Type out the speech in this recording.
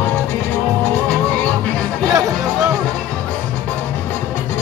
Ya se casó.